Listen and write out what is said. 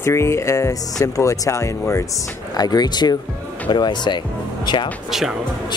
Three simple Italian words. I greet you. What do I say? Ciao? Ciao.